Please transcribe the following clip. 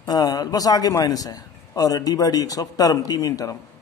बस आगे माइनस है, और d by dx of term, t mean term।